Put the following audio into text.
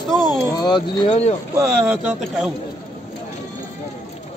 الدنيا هانيه. تعطيك عون.